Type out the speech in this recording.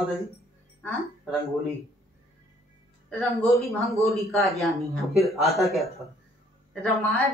माता जी? हाँ? रंगोली। रंगोली भंगोली का जानी हम। तो फिर आता क्या था? रामायण।